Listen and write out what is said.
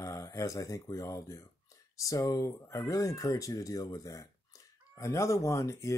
as I think we all do. So I really encourage you to deal with that. Another one